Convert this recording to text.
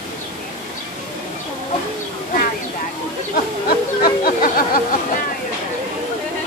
Now you're back. Now you're back.